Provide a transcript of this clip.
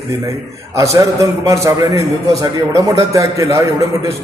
नाही. अशा रतनकुमार साबळेंनी हिंदुत्वासाठी एवढा मोठा त्याग केला, एवढे मोठे.